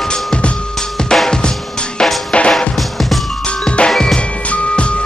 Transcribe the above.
(no speech)